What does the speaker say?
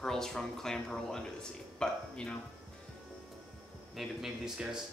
Pearls from Clampearl Under the Sea. But, you know, maybe these guys